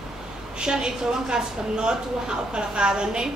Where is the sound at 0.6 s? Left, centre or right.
Right.